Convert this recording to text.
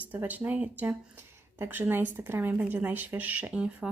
Testować na jecie. Także na Instagramie będzie najświeższe info.